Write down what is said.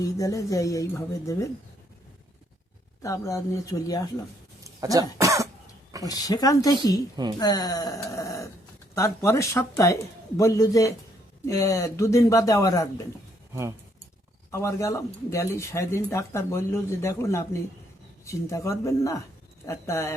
দিলে যে এইভাবে দেবেন। তা আমরা নিয়ে চলে আসলাম। আচ্ছা। হ্যাঁ, সেখান থেকেই তারপরের সপ্তাহে বলল যে দুদিন বাদে আবার আসবেন। আবার গেলাম, গেলি সেদিন ডাক্তার বলল যে দেখুন আপনি চিন্তা করবেন না, একটা।